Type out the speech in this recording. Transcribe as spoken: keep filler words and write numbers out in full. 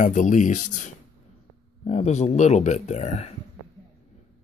Have the least. Uh, there's a little bit there.